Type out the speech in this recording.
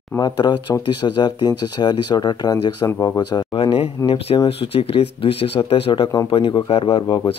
मात्र 34,346 वटा ट्रान्जेक्सन भएको छ भने नेप्सेमा सूचीकृत 227 वटा कम्पनीको कारोबार भएको छ।